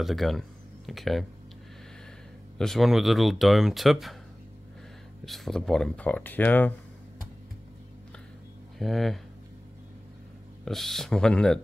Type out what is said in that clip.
The gun. Okay. This one with a little dome tip is for the bottom part here. Okay. This one that